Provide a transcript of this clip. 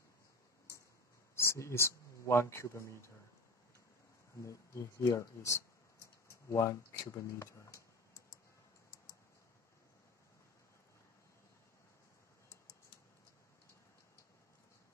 C is 1 cubic meter, and in here is 1 cubic meter.